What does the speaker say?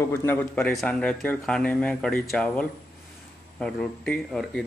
कुछ ना कुछ परेशान रहती है। और खाने में कढ़ी चावल और रोटी और।